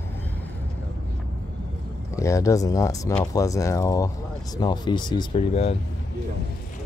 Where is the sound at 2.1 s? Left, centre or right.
Centre.